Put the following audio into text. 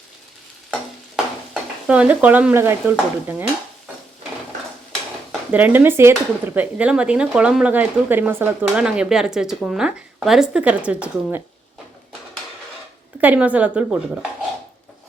இப்போ வந்து குழம்பு மிளகாய் தூள் போட்டுக்கிட்டேங்க. இது ரெண்டுமே சேர்த்து கொடுத்துருப்பேன். இதெல்லாம் பார்த்திங்கன்னா குழம்பு மிளகாய் தூள், கறி மசாலா தூள்லாம் நாங்கள் எப்படி அரைச்சி வச்சுக்குவோம்னா வருஷத்துக்கு அரைச்சி வச்சுக்குவோங்க. கறி மசாலா தூள் போட்டுக்கிறோம்.